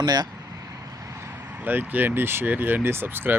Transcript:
ఉన్నాయా? లైక్ చేయండి, షేర్ చేయండి, సబ్స్క్రైబ్.